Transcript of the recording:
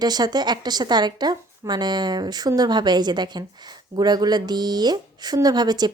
এটার সাথে একটার সাথে আরেকটা মানে সুন্দরভাবে এই যে দেখেন গুঁড়াগুলো দিয়ে সুন্দরভাবে চেপে।